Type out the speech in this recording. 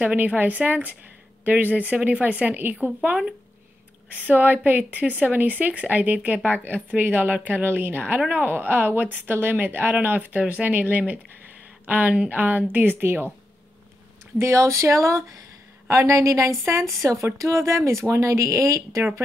75 cents. There is a 75 cent e-coupon. So I paid $2.76. I did get back a $3 Catalina. I don't know what's the limit. I don't know if there's any limit on this deal. The Ocello are 99 cents. So for two of them is $1.98. They're